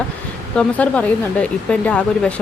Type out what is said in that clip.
Thomas sir പറയുന്നുണ്ട്, ഇപ്പം എന്റെ ആകെ ഒരു വിഷമം.